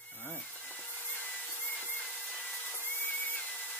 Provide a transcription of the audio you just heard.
All right.